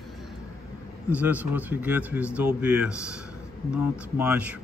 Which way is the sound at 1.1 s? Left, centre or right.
Centre.